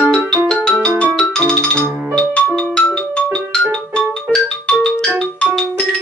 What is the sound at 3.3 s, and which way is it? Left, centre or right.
Marimba, centre.